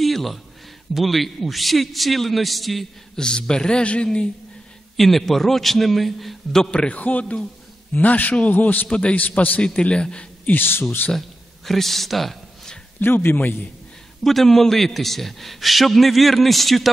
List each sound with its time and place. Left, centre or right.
0.0 s a sound: centre
0.9 s a man's voice: centre
3.2 s a man's voice: centre
4.9 s a man's voice: centre
6.6 s a man's voice: centre
7.0 s a man's voice: left
8.8 s a man's voice: left
9.6 s a man's voice: left
10.5 s speech: left
11.1 s a sound: centre
13.0 s speech: left
14.2 s a man's voice: centre